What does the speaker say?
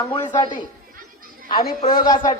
आंघोळीसाठी आणि प्रयोगासाठी.